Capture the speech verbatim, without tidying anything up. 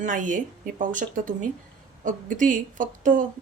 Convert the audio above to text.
नाही आहे. हे पाहू शकता तुम्ही, अगदी फक्त.